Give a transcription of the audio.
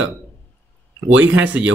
我一开始也。